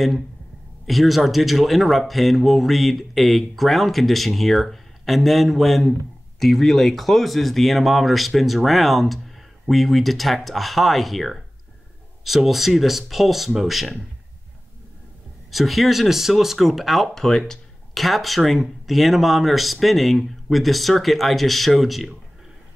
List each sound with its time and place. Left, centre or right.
0.8 s speech: centre
15.5 s speech: centre